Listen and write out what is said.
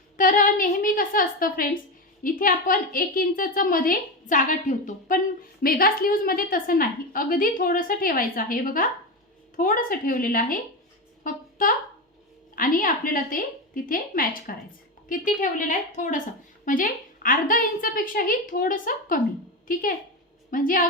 तर नेहमी कसं असतं फ्रेंड्स, इथे आपण 1 इंचाचं मध्ये जागा ठेवतो, पण मेगा स्लीव्जमध्ये तसं नाही, अगदी थोडंसं ठेवायचं आहे. बघा, थोडंसं ठेवलेलं आहे फक्त आणि आपल्याला ते तिथे मॅच करायचं. किती ठेवलेलं आहे? थोडंसं, म्हणजे अर्धा इंचापेक्षाही थोडंसं कमी. ठीक आहे, म्हणजे.